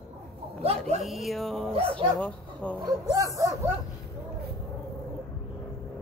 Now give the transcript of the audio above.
Amarillos, rojos.